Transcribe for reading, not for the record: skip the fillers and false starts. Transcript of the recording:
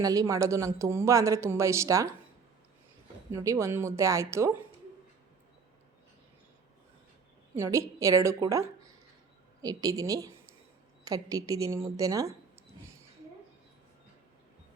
ನಲ್ಲಿ ಮಾಡೋದು ನಂಗೆ ತುಂಬ ಅಂದರೆ ತುಂಬ ಇಷ್ಟ. ನೋಡಿ, ಒಂದು ಮುದ್ದೆ ಆಯಿತು. ನೋಡಿ, ಎರಡು ಕೂಡ ಇಟ್ಟಿದ್ದೀನಿ, ಕಟ್ಟಿಟ್ಟಿದ್ದೀನಿ ಮುದ್ದೆನ.